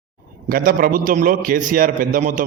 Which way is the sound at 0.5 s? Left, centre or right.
Right.